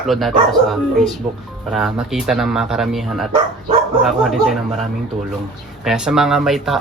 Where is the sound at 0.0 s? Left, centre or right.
Centre.